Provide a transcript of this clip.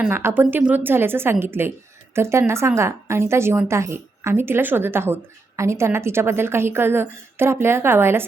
आपण ती मृत झाल्याचं सांगितलंय, तर त्यांना सांगा अनिता जिवंत आहे, आम्ही तिला शोधत आहोत आणि त्यांना तिच्याबद्दल काही कळलं तर आपल्याला कळवायला.